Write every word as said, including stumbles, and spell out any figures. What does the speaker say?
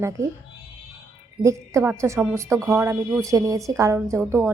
নাকি। দেখতে পাচ্ছ সমস্ত ঘর আমি গুছিয়ে নিয়েছি, কারণ যেহেতু।